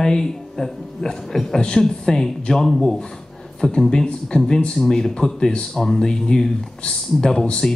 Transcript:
I should thank John Woolfe for convincing me to put this on the new double CD.